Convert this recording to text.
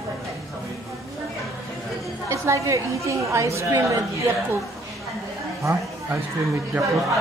It's like you're eating ice cream with Yakult. Huh? Ice cream with Yakult?